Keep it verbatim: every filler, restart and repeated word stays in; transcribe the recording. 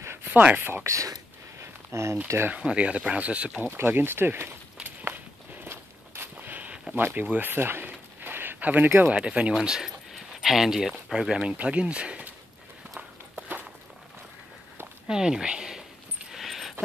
Firefox. And uh, well, the other browsers support plugins too. That might be worth uh, having a go at if anyone's handy at programming plugins. Anyway.